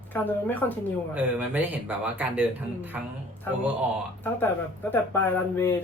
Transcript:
การเดินมันไม่ continue อ่ะ เออ มันไม่ได้เห็นแบบว่าการเดินทั้ง overall ตั้งแต่แบบตั้งแต่ปลายรันเวย์